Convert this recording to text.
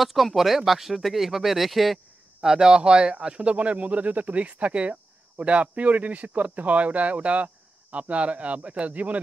কম পড়ে বাক্স থেকে এইভাবে রেখে দেওয়া হয়। আর সুন্দরবনের মধুরা যেহেতু একটু রিস্ক থাকে, ওটা পিওরিটি নিশ্চিত করতে হয়, ওটা আপনার একটা জীবনের।